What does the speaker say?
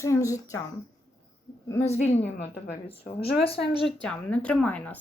Своїм життям. Ми звільнюємо тебе від цього. Живи своїм життям, не тримай нас.